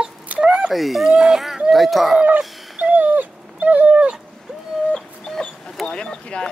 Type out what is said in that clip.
はい、ライトアップ。あとあれも嫌い。